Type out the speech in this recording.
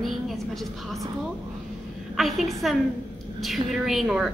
As much as possible. I think some tutoring or